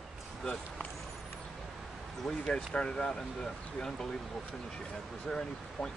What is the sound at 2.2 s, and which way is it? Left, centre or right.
Speech, centre.